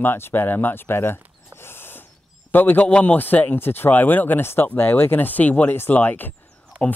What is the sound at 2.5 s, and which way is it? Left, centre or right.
Speech, left.